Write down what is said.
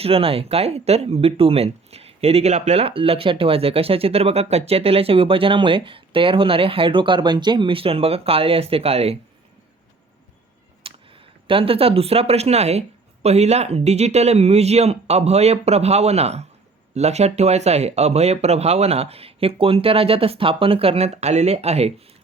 मिश्रण आहे. काय तर बिटुमेन. हे देखील आपल्याला लक्षात ठेवायचं आहे. कशाचे तर बघा, कच्च्या तेलाच्या विभाजनामुळे तयार होणारे हायड्रोकार्बनचे मिश्रण. बघा, काळे असते, काळे. त्यानंतरचा दुसरा प्रश्न आहे, पहिला डिजिटल म्युझियम अभय प्रभावना, लक्षात ठेवायचं आहे, अभय प्रभावना हे कोणत्या राज्यात स्थापन करण्यात आलेले आहे?